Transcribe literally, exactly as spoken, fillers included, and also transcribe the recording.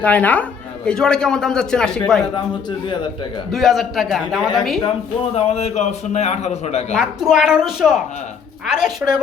তাই না? হ্যাঁ ভাই। এই জোড়া কেমন দাম যাচ্ছেন আশিক ভাই? এই পেয়ারটার দাম হচ্ছে দুই হাজার টাকা। দুই হাজার টাকা। দামাদামি? একদম কোনো দামাদামি অপশন নাই, আঠারোশো টাকা। মাত্র আঠারোশো? হ্যাঁ। আর একশো টাকা।